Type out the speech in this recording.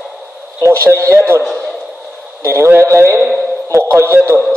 Musyayyadun. Di riwayat lain muqayyadun.